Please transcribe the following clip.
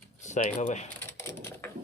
ใส่เข้าไป